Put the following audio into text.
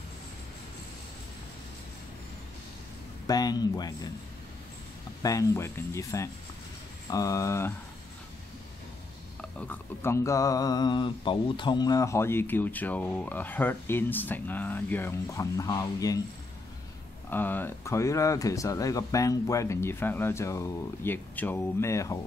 Bandwagon effect，更加普通咧，可以叫做 herd instinct 啊，羊群效應。佢咧其實呢個 bandwagon effect 咧就譯做咩好？